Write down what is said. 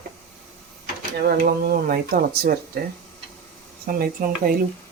ഞാൻ വെള്ളം ഒന്ന് നന്നായി തിളച്ച് വരട്ടെ. സമയത്ത് നമുക്കതിൽ.